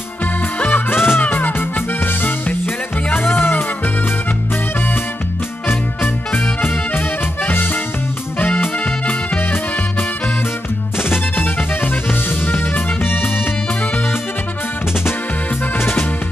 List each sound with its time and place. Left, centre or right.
0.7 s music: left
1.2 s music: left
7.4 s music: left
11.0 s music: left
15.8 s music: left